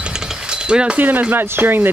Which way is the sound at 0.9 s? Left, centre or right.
Right.